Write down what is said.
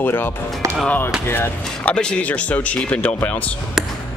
It up. Oh, God. I bet you these are so cheap and don't bounce.